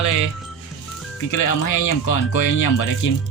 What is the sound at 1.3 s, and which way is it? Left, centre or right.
Speech, left.